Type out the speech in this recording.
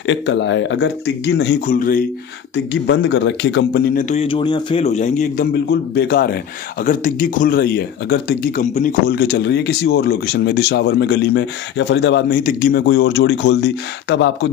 एक कला है। अगर तिग्गी नहीं खुल रही, तिग्गी बंद कर रखी है कंपनी ने, तो ये जोड़ियाँ फेल हो जाएंगी, एकदम बिल्कुल बेकार है। अगर तिग्गी खुल रही है, अगर तिग्गी कंपनी खोल के चल रही है किसी और लोकेशन में, दिशावर में, गली में या फरीदाबाद में ही तिग्गी में कोई और जोड़ी खोल दी, तब आपको।